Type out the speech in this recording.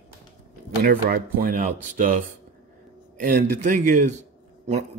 Whenever I point out stuff, and the thing is,